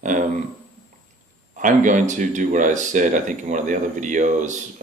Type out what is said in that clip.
I'm going to do what I said, I think, in one of the other videos.